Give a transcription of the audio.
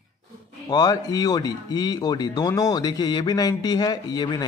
और EOD दोनों देखिए ये भी 90 है, ये भी।